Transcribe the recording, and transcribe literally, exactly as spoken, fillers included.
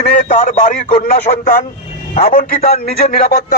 তার বাড়ির কন্যা সন্তান, এমনকি তার নিজের নিরাপত্তা।